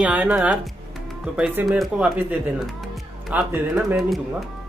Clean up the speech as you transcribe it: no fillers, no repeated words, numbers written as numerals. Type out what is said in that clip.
आए ना यार तो पैसे मेरे को वापस दे देना, आप दे देना, मैं नहीं दूंगा।